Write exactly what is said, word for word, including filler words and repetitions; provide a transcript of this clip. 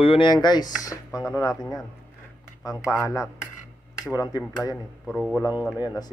Tuyo na yan guys. Pang ano natin yan. Pang paalat. Kasi walang timpla yan eh. Puro walang ano yan, asin.